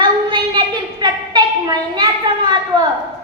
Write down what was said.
9 महिन्यातील प्रत्येक महिन्याचं महत्व.